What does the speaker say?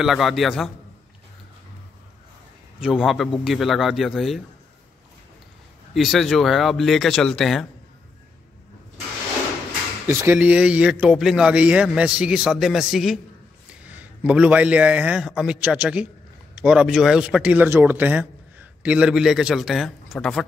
लगा दिया था, जो वहाँ पे बुग्गी पे लगा दिया था ये। इसे जो है अब लेके चलते हैं। इसके लिए ये टॉपलिंग आ गई है मैसी की, सादे मैसी की, बबलू भाई ले आए हैं अमित चाचा की। और अब जो है उस पर टीलर जोड़ते हैं, टीलर भी लेके चलते हैं फटाफट।